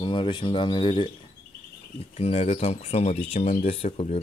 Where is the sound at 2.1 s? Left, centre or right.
Left.